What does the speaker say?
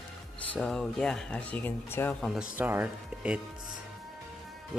So yeah, as you can tell from the start, it's